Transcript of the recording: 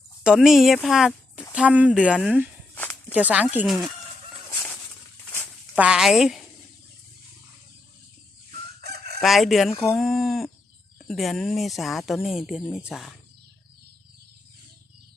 ตอนนี้ยายพาทำเดือน จะสางกิ่ง ปลายเดือนของ เดือนเมษาตอนนี้เดือนเมษา